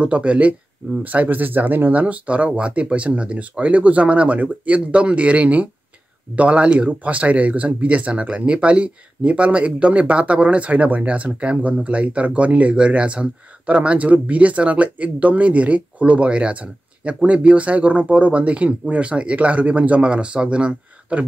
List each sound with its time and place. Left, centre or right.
0.0 s speech: right